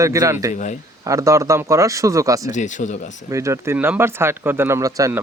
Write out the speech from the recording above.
Guarantee. জি ভাই। আর দরদাম করার সুযোগ আছে। জি, সুযোগ আছে। ভিডিওর 3 নাম্বার সাইড করে দেন, আমরা 4 নাম্বার।